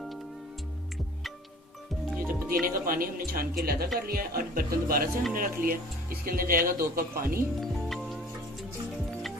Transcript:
ये तो पुदीने का पानी हमने छान के अलहदा कर लिया है और बर्तन दोबारा से हमने रख लिया है। इसके अंदर जाएगा 2 कप पानी।